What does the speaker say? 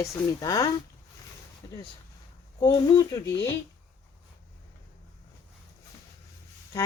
있습니다. 그래서 고무줄이.